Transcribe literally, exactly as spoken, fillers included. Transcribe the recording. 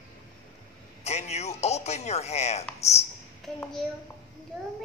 Can you open your hands? Can you do